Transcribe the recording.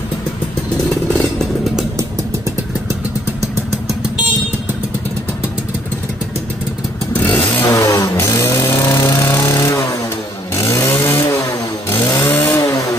(no speech)